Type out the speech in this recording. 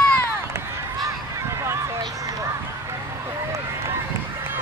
Come on, Sarah, you can do it.